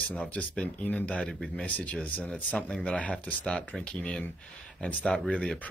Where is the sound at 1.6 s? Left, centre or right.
Left.